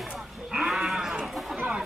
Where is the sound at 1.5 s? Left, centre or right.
Centre.